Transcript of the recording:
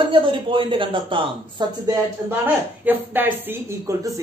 കുറഞ്ഞതൊരു point കണ്ടെത്താം, such that എന്താണ്? F dash c equal to.